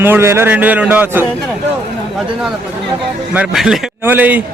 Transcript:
3000 2000 ఉండవచ్చు. మరి పల్లె.